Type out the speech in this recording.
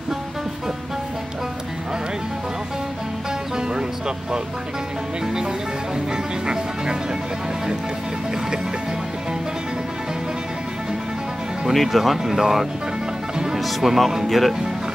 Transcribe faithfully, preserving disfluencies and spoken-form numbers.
All right, well, guess we're learning stuff about. Who needs a hunting dog? You just swim out and get it.